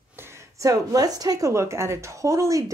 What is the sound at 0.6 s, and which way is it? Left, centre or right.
A woman's voice, right.